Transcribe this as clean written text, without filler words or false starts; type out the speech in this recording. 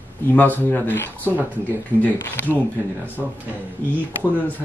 이마선이라든지 턱선 같은 게 굉장히 부드러운 편이라서 이 코는.